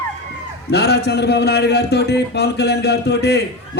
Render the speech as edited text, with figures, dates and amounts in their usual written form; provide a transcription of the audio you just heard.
నారా చంద్రబాబు నాయుడు గారితో, పవన్ కళ్యాణ్ గారితో.